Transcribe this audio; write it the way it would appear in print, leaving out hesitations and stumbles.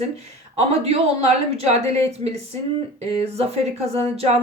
Ama diyor onlarla mücadele etmelisin. Zaferi kazanacağın.